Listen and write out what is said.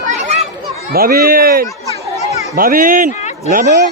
ভাবিন ভাবিন নাবো।